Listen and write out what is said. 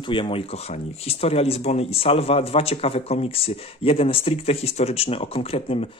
Moi kochani. Historia Lizbony i Salwa, dwa ciekawe komiksy. Jeden stricte historyczny o konkretnym